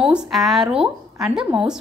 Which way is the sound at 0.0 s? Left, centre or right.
Centre.